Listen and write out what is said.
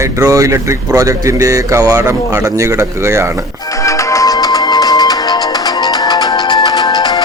Hydro electric പ്രോജക്റ്റിന്റെ കവാടം അടഞ്ഞു കിടക്കുകയാണ്.